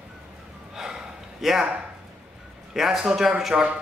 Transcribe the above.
Yeah, I still drive a truck.